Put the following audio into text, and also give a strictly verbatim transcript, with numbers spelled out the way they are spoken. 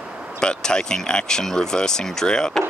But taking action reversing drought.